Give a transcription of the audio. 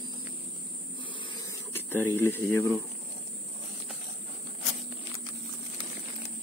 Kita rilis aja bro.